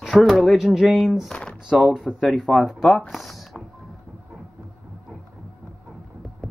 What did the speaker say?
True Religion jeans sold for 35 bucks.